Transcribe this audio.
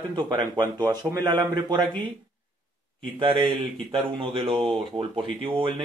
Atento para en cuanto asome el alambre por aquí, quitar uno de los, o el positivo o el